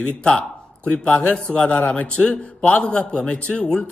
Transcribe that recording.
தெரிவித்தார். குறிப்பாக சுகாதார அமைச்சு, பாதுகாப்பு அமைச்சு,